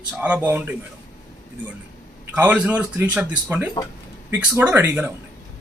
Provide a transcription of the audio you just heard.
చాలా బాగుంటాయి మేడం. ఇదిగోండి, కావాల్సిన వారు స్క్రీన్ షాట్ తీసుకోండి. పిక్స్ కూడా రెడీగానే ఉన్నాయి.